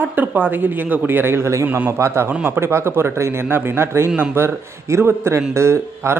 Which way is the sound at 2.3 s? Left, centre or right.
Right.